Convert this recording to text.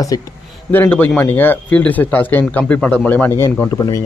இந்த ரெண்டு போக்கிமான் நீங்கள் ஃபீல்ட் ரிசர்ச் டாஸ்க்கை கம்ப்ளீட் பண்ணுறது மூலயமா நீங்கள் என்கவுண்டர் பண்ணுவீங்க.